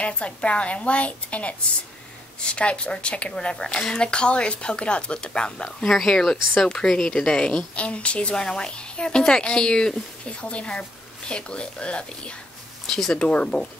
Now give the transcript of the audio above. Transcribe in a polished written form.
And it's like brown and white, and it's stripes or checkered, whatever. And then the collar is polka dots with the brown bow. And her hair looks so pretty today. And she's wearing a white hair bow. Ain't that cute? She's holding her piglet lovey. She's adorable.